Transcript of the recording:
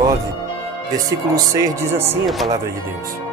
Versículo 6 diz assim a palavra de Deus.